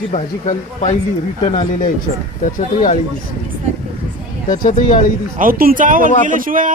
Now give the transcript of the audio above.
जी भाजी काल पाहिली रिटर्न आलेल्या ह्याच्यात, त्याच्यातही आळी दिसली, त्याच्यातही आळी दिसली. अहो, तुमचा अहवाल तेव्हा आपण गेल्याशिवाय.